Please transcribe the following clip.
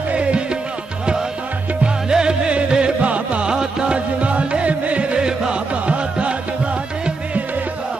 मेरे बाबा ताज वाले, मेरे बाबा ताज वाले, मेरे बाबा।